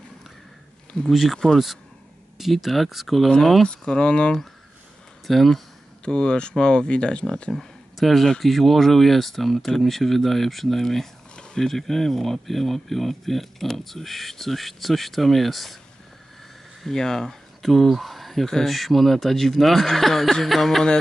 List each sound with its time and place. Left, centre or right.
1.1 s speech: centre
3.6 s speech: left
5.2 s speech: centre
6.0 s speech: left
7.5 s speech: centre
16.8 s speech: centre
17.6 s speech: centre